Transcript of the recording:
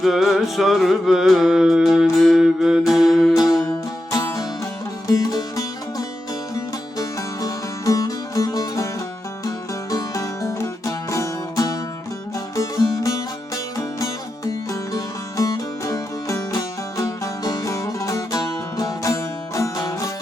De sar beni, beni.